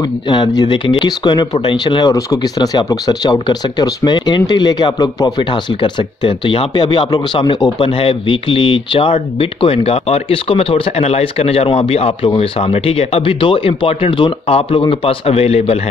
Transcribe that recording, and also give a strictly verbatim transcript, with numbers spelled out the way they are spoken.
ये देखेंगे किस कॉइन में पोटेंशियल है और उसको किस तरह से आप लोग सर्च आउट कर सकते हैं और उसमें एंट्री लेके आप लोग प्रॉफिट हासिल कर सकते हैं। तो यहाँ पे अभी आप लोगों के सामने ओपन है weekly chart bitcoin का और इसको मैं थोड़ा सा एनालाइज करने जा रहा हूँ अभी आप लोगों के सामने, ठीक है। अभी दो इंपॉर्टेंट जोन आप लोगों के पास अवेलेबल हैं।